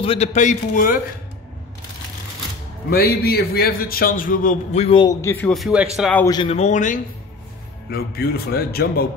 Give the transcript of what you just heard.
With the paperwork. Maybe if we have the chance, we will give you a few extra hours in the morning. Look beautiful, eh? Jumbo.